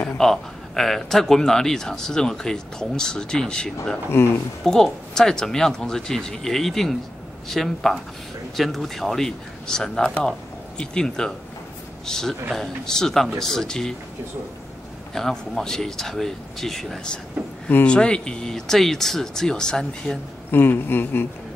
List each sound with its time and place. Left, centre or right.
0.2 s a man's voice: centre
4.1 s speech: left
4.6 s a man's voice: centre
15.1 s a man's voice: centre
20.5 s speech: left